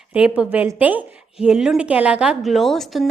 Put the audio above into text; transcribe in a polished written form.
రేపు వెళ్తే ఎల్లుండికి ఎలాగా గ్లో వస్తుంది.